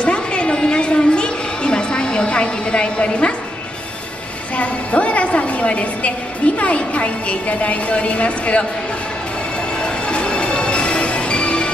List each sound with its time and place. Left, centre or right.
0.0 s a sound: left
4.6 s a woman's voice: left
9.8 s music: left